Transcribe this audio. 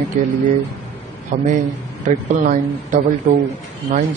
के लिए हमें 99922 9।